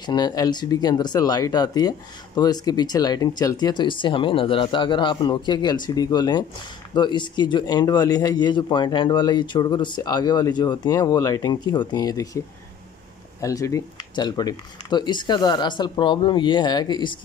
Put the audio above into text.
LCD के अंदर से लाइट आती है तो वो इसके पीछे लाइटिंग चलती है, तो इससे हमें नज़र आता है। अगर आप नोकिया की LCD को लें तो इसकी जो एंड वाली है, ये जो पॉइंट एंड वाला ये छोड़कर उससे आगे वाली जो होती हैं वो लाइटिंग की होती हैं। ये देखिए LCD चल पड़ी। तो इसका दरअसल प्रॉब्लम ये है कि इसकी